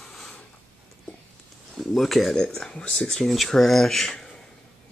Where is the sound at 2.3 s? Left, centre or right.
Centre.